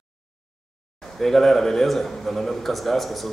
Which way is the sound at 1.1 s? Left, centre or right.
Centre.